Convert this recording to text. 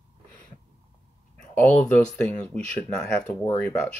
All of those things we should not have to worry about.